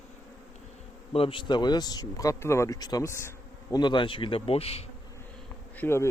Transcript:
Buna bir çıta koyacağız. Şimdi katta da var 3 çıtamız. Onlar da aynı şekilde boş. Şuraya bir